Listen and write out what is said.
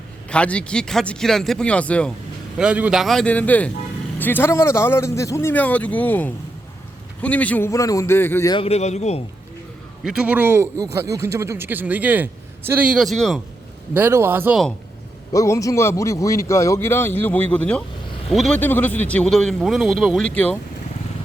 가지키라는 태풍이 왔어요. 그래가지고 나가야 되는데 지금 촬영하러 나가려고 했는데 손님이 와가지고 손님이 지금 5분 안에 온대. 그래서 예약을 해가지고 유튜브로 요 근처만 좀 찍겠습니다. 이게 쓰레기가 지금 내려와서 여기 멈춘 거야. 물이 고이니까 여기랑 일로 모이거든요. 오토바이 때문에 그럴 수도 있지. 오토바이 좀 오늘은 오토바이 올릴게요.